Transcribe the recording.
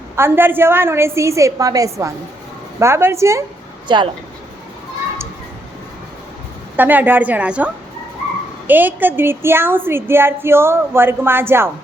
અંદર જવાનું અને સી શેપમાં બેસવાનું, બરાબર છે? ચાલો, તમે 18 જણા છો. એક દ્વિતીયાંશ વિદ્યાર્થીઓ વર્ગમાં જાઓ.